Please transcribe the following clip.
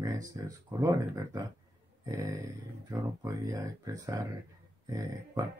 Esos colores, ¿verdad? Yo no podía expresar cuál.